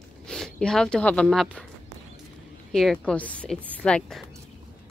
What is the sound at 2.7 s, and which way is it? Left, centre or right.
A woman's voice, centre.